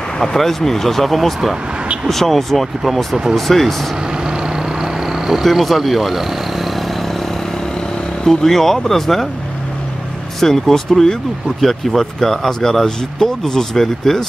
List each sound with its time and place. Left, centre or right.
0.2 s speech: centre
4.2 s vehicle: right
5.4 s vehicle: centre
8.2 s speech: centre
10.4 s speech: centre